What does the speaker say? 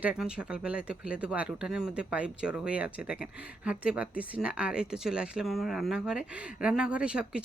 এটা এখন সকালবেলায় তো ফেলে দেবো। আর উঠানের মধ্যে পাইপ জড়ো হয়ে আছে, দেখেন হাঁটতে পারতেছি না। আর এই তো চলে আসলাম আমার রান্নাঘরে। রান্নাঘরে সব কিছু।